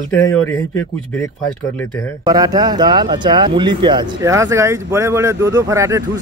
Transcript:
चलते हैं और यहीं पे कुछ ब्रेकफास्ट कर लेते हैं। पराठा, दाल, अचार, मूली, प्याज। यहाँ से गाइस बड़े बड़े दो दो पराठे ठूस।